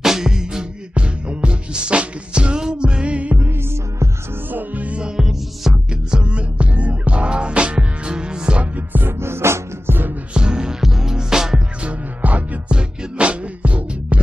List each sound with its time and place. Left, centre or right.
0.0 s music: centre
0.9 s music: right
3.3 s music: right
4.5 s music: right
5.0 s music: centre
9.0 s music: right
10.3 s music: right
11.8 s music: right